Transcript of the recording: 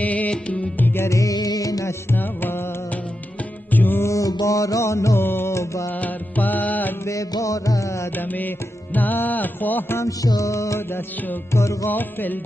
تو دیگری نشنوم. چو باران و برفت بباردم، نخواهم شد از شکر غافل.